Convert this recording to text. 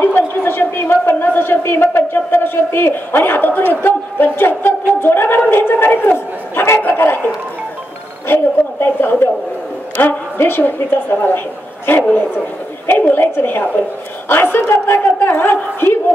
25 अशर्ती, मग 50 अशर्ती, मग 75 अशर्ती आणि आता तर एकदम 75 प्लस जोडा मारून घ्यायचा कार्यक्रम. हा काय प्रकार आहे? काही लोक म्हणतायत जाऊ द्या, हा देशभक्तीचा सवाल आहे, काय बोलायचं नाही, काही बोलायचं नाही आपण. असं करता करता ही गोष्ट.